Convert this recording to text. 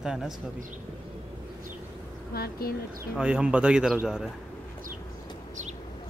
है ना इसका भी। और ये हम बदर की तरफ जा रहे हैं।